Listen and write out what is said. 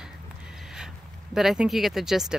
But I think you get the gist of